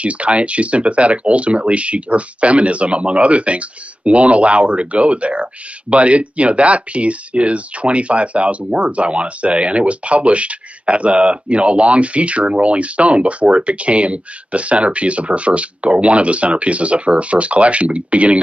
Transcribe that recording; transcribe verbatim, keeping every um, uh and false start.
She's kind, she's sympathetic. Ultimately, she, her feminism, among other things, won't allow her to go there. But it, you know, that piece is twenty-five thousand words, I want to say, and it was published as a, you know, a long feature in Rolling Stone before it became the centerpiece of her first, or one of the centerpieces of her first collection, beginning.